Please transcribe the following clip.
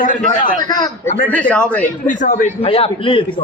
আমরা একটু হবে। নিচে হবে। ভাইয়া প্লিজ।